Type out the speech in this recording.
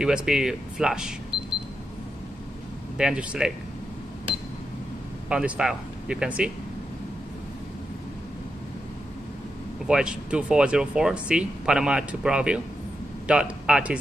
USB flash. Then you select on this file. You can see Voyage 2404C Panama to Bravil .rtz.